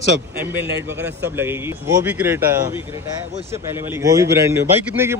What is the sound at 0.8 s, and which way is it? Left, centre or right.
Speech, centre.